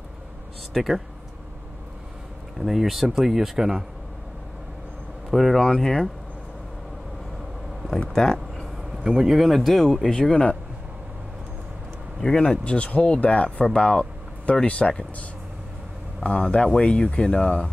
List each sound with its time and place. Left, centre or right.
0.7 s speech: centre
2.6 s speech: centre
5.3 s speech: centre
8.1 s a sound: centre
8.9 s a man's voice: centre
9.6 s speech: centre
10.3 s speech: left
12.2 s speech: centre
12.7 s speech: left